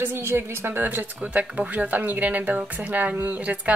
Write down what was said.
Mrzí, že když jsme byli v Řecku, tak bohužel tam nikde nebylo k sehnání řecká.